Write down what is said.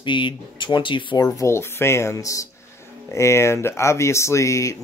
Speed 24 volt fans, and obviously